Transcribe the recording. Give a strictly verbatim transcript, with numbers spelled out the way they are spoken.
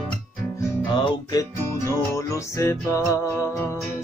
Aunque tú no lo sepas.